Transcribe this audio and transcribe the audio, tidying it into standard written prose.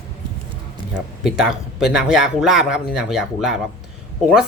นี่ครับปิดตาเป็นนางพญาคูราบนะครับนี่นางพญาคูราบครับองค์ละ